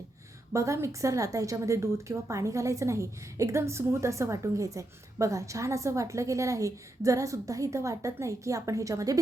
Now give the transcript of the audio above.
बघा मिक्सरला आता ह्याच्यामध्ये दूध किंवा पाणी घालायचं नाही, एकदम स्मूथ असं वाटून घ्यायचं आहे. बघा छान असं वाटलं गेलेलं आहे, जरासुद्धा इथं वाटत नाही की आपण ह्याच्यामध्ये.